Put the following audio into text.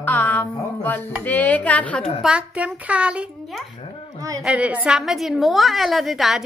Hvor lækkert. Har du bagt dem, Carly? Ja. Er det sammen med din mor, eller er det dig?